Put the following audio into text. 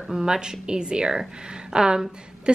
Much easier. This